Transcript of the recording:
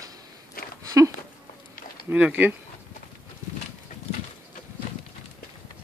Mira aquí.